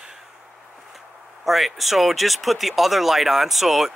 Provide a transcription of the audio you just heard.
All right, so just put the other light on. So